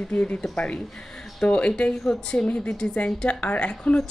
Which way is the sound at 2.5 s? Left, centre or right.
Left.